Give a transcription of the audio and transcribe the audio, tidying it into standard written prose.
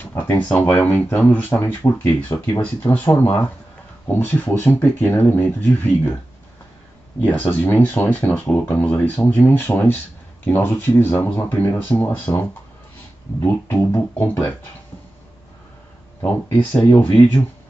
A tensão vai aumentando justamente porque isso aqui vai se transformar como se fosse um pequeno elemento de viga. E essas dimensões que nós colocamos aí são dimensões que nós utilizamos na primeira simulação do tubo completo. Então esse aí é o vídeo.